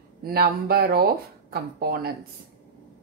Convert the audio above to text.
Number of components.